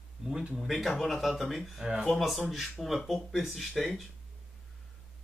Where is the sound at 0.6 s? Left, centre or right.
Centre.